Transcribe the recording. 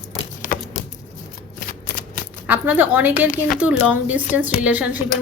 আপনাদের অনেকের কিন্তু লং ডিস্টেন্স রিলেশনশিপের।